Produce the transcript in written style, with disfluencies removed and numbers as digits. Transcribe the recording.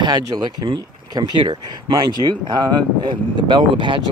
Padula computer. Mind you, the Bell LaPadula